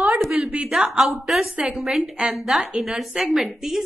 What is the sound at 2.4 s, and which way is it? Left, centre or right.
A woman's voice, centre.